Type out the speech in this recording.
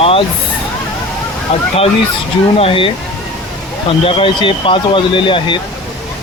आज 28 जून आहे, संध्याकाळचे 5 वाजलेले आहेत.